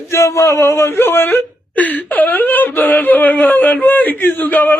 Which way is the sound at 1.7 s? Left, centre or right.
Left.